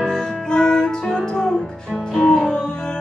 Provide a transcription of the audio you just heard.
Adieu donc pour.